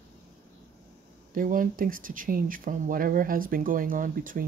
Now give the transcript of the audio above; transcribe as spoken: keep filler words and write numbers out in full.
They want things to change from whatever has been going on between.